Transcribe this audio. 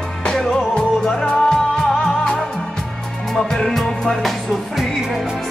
Te lo darà, ma per non farti soffrire.